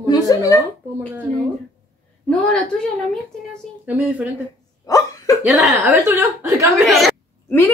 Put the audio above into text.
No sé, mira. ¿Puedo morder de nuevo? No, la tuya, la mía tiene así. La mía es diferente. ¡Oh! Mierda, a ver tuyo, al cambio. Miren.